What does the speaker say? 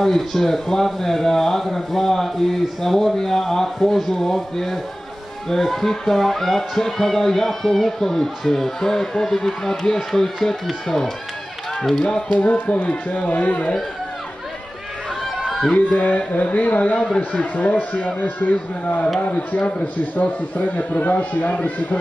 Ravić, Kvarner, Agran 2 i Slavonija, a Kožul ovdje hita, a čeka ga Jako Vuković, to je pobjednik na 200 i 400. Jako Vuković, evo ide. Ide Nina Jambrešić, lošija nešto izmjena, Ravić, Jambrešić, to su srednje prugaši, Jambrešić.